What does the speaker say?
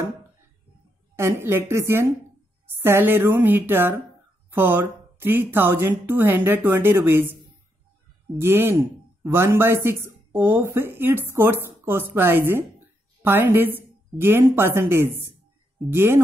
An electrician sell a room heater for 3220 rupees. Gain 1/6 of its cost price. Find his gain percentage. Gain.